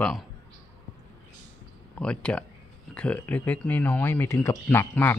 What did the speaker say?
เปล่า ก็จะเขอะเล็กๆน้อยๆไม่ถึงกับหนักมาก